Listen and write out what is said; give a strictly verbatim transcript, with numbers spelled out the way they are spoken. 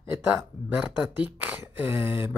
Eta bertatik e,